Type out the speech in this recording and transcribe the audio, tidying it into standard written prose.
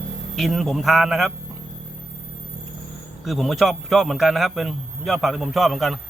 กินผมทานนะครับ คือผมก็ชอบเหมือนกันนะครับ เป็นยอดผักที่ผมชอบเหมือนกัน